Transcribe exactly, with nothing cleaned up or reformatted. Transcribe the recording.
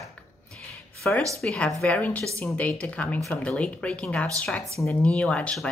First, we have very interesting data coming from the late-breaking abstracts in the neoadjuvant.